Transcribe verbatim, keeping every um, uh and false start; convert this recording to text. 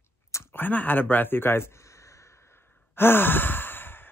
Why am I out of breath, you guys?